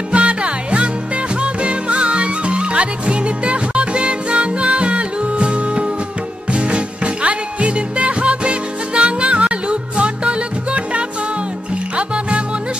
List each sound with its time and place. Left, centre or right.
0.1 s music: right